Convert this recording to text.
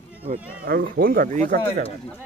Phone করতে এই করতে।